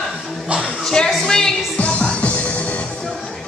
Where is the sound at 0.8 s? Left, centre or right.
Centre.